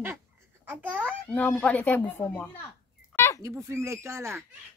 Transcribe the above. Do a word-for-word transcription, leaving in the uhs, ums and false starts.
Non, on pas les faire bouffon, moi. Il vous filme les toi là.